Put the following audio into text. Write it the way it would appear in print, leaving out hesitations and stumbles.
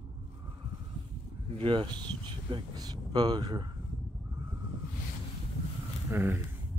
Just exposure.